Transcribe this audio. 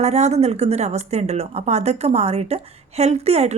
വളരാതെ നിൽക്കുന്നൊരവസ്ഥയുണ്ടല്ലോ, അപ്പോൾ അതൊക്കെ മാറിയിട്ട് ഹെൽത്തി ആയിട്ടുള്ള.